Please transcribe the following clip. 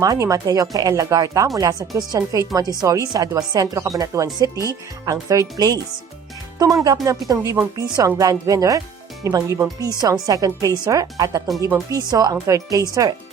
Ni Mateo Kael Lagarta mula sa Christian Faith Montessori sa Adwa Centro, Cabanatuan City ang third place. Tumanggap ng 7,000 piso ang grand winner, 5,000 piso ang second placer at 3,000 piso ang third placer.